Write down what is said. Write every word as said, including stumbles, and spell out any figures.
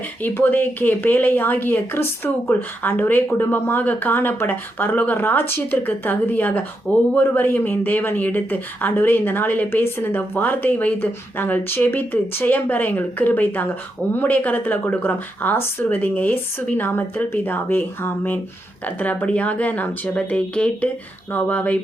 இப்போதே கே பேழை ஆகிய கிறிஸ்துவுக்குள் ஆண்டவரே குடும்பமாக காணப்பட பரலோக ராஜ்யத்திற்கு தகுதியாக ஒவ்வொருவரையும் என் தேவன் எடுத்து ஆண்டவரே இந்த நாளிலே பேசின இந்த வார்த்தை வைத்து நாங்கள் செபித்து ஜெயம் பெற எங்களுக்கு கிருபை தாங்க. உம்முடைய கரத்தில் கொடுக்கிறோம். ஆசீர்வதிங்க இயேசுவின் நாமத்தில் பிதாவே, ஆமென். கர்த்தர் அப்படியாக நாம் ஜெபத்தை கேட்டு நோவாவை.